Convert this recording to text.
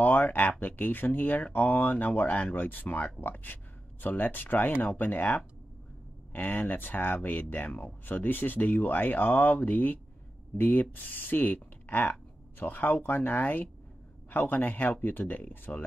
Our application here on our Android smartwatch. So let's try and open the app and let's have a demo. So this is the UI of the DeepSeek app. So how can I help you today? So